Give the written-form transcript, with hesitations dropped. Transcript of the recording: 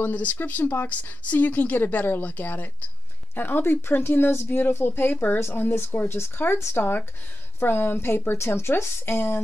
In the description box so you can get a better look at it. And I'll be printing those beautiful papers on this gorgeous cardstock from Paper Temptress, and